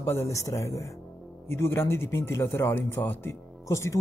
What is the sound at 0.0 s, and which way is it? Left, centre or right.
Speech, left.